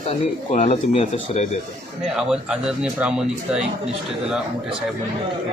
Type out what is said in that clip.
आणि कोणाला तुम्ही आता श्रेय देता? नाही, आदरणीय प्रामाणिकता, एकनिष्ठतेला मोठे साहेबांनी तिकीट.